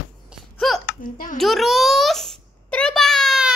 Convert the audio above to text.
Huh. Jurus terbang.